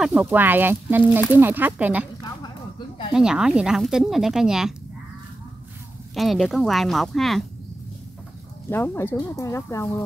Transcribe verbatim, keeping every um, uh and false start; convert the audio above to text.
Hết một hoài rồi nên cái này thấp rồi nè. Nó nhỏ gì là không tính rồi đó cả nhà. Cây này được có hoài một ha. Đốn rồi xuống cái gốc gông luôn.